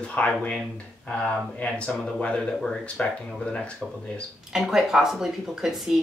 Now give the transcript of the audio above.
High wind and some of the weather that we're expecting over the next couple of days. And quite possibly people could see